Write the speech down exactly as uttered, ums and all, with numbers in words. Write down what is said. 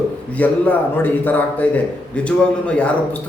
ಇದೆಲ್ಲ ನೋಡಿ ಈ ಥರ ಆಗ್ತಾ ಇದೆ. ನಿಜವಾಗ್ಲೂ ಯಾರು ಪುಸ್ತಕ.